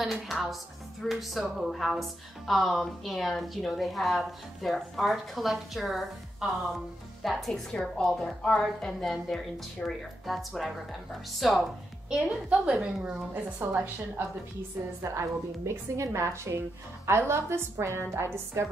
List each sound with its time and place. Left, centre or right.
0.0 s a woman's voice: centre
12.1 s a woman's voice: centre
13.3 s a woman's voice: right
15.0 s a woman's voice: right